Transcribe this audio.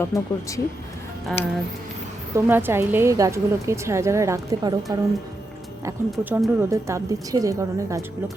যত্ন করছি। তোমরা চাইলে গাছগুলোকে ছায়া জায়গায় রাখতে পারো, কারণ এখন প্রচণ্ড রোদের তাপ দিচ্ছে, যে কারণে গাছগুলো।